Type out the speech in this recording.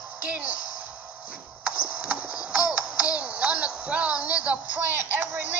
Getting on the ground, nigga, praying every night.